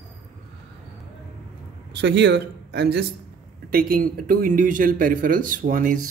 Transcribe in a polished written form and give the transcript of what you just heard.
So here I'm just taking two individual peripherals. One is